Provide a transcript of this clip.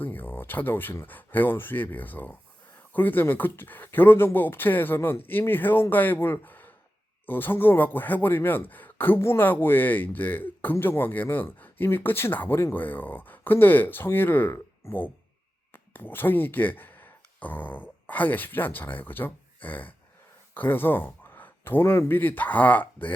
찾아오시는 회원 수에 비해서. 그렇기 때문에 그 결혼정보 업체에서는 이미 회원가입을 성금을 받고 해버리면 그분하고의 이제 금전관계는 이미 끝이 나버린 거예요. 근데 성의를 뭐 성의 있게 하기가 쉽지 않잖아요. 그죠? 예. 그래서 돈을 미리 다